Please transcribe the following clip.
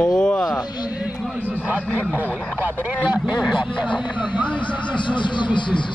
Boa! Esquadrilha EJ. Mais atrações para você.